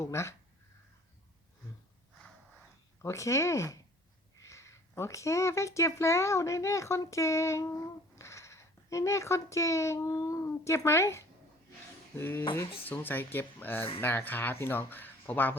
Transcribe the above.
กนะ โอเค โอเคไม่เก็บแล้วเน่เน่คนเก่ง เน่เน่คนเก่ง เก็บไหม เออสงสัยเก็บหน้าขาพี่น้อง เพราะว่า